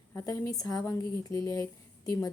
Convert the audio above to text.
आता हे मी 6 वांगी घेतलेली आहेत, ती.